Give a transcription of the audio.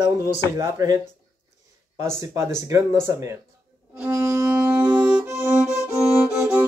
Um de vocês lá pra gente participar desse grande lançamento.